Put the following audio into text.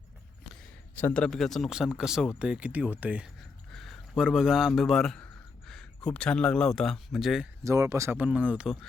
संत्रा पिकाचं नुकसान कसं होतं आहे, किती होतं आहे. वर बघा, आंबेबार खूप छान लागला होता. म्हणजे जवळपास आपण म्हणत होतो.